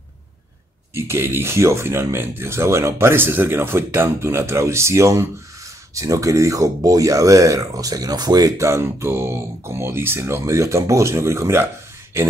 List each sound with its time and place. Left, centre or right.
0.9 s speech: right